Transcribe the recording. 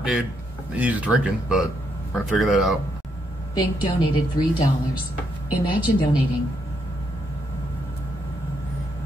Dude, he's drinking, but we're gonna figure that out. Bink donated $3. Imagine donating.